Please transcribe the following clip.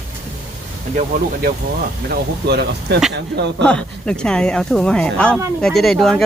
อันเดียวพอลูกอันเดียวพอไม่ต้องเอาหกตัวแล้วเอาสามตัวพอ ลูกชายเอาถูกมาให้ เอาก็จะได้ดวง